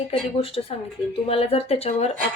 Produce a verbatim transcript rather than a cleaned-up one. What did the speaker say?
एखादी गोष्ट सांगितली, तुम्हाला जर त्याच्यावर.